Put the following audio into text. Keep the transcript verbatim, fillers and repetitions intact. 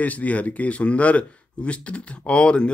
श्री हरि के सुंदर, विस्तृत और।